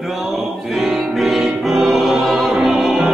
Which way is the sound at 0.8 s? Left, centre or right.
Centre.